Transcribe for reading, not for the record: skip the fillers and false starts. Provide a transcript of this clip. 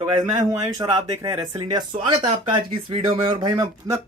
तो गाइस मैं हूं आयुष और आप देख रहे हैं रेसल इंडिया। स्वागत है आपका आज की इस वीडियो में। और भाई मैं अपना